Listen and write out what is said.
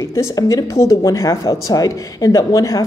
This, I'm going to pull the 1/2 outside, and that 1/2